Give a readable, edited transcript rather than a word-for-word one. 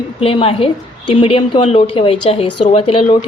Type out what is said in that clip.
Flame आहे ती medium किंवा लो ठेवायची आहे. सुरुवातीला लो.